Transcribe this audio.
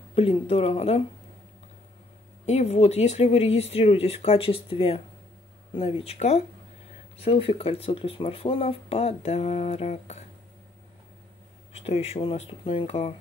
Блин, дорого, да? И вот, если вы регистрируетесь в качестве новичка, селфи-кольцо для смартфона в подарок. Что еще у нас тут новенького?